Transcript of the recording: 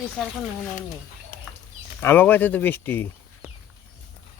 কোনো নেই। আমার কাছে তো বৃষ্টি।